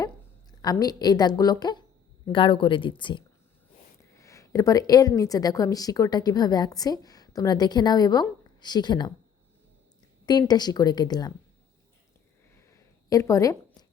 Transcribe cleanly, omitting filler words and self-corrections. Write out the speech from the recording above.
আমি এই দাগগুলোকে গাঢ় করে দিচ্ছি। এরপর এর নিচে দেখো আমি শিকড়টা কিভাবে আঁকছি, তোমরা দেখে নাও এবং শিখে নাও। তিনটা শিকড় এঁকে দিলাম। এরপরে